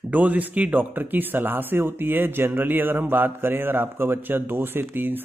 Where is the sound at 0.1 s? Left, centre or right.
Right.